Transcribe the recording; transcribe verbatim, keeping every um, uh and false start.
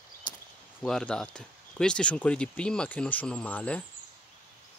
Guardate, questi sono quelli di prima che non sono male.